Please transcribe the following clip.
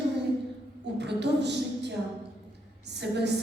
Упродовж життя себе.